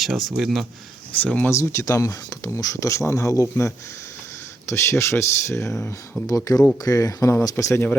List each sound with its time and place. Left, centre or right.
0.0 s speech: centre
1.2 s speech: left
1.5 s speech: left
2.6 s speech: left
4.7 s speech: left
6.2 s speech: left
6.8 s speech: left
7.6 s speech: left